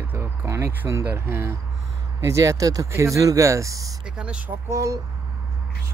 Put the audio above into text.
তো অনেক সুন্দর। হ্যাঁ, এই যে এত এত খেজুর গাছ। এখানে সকল।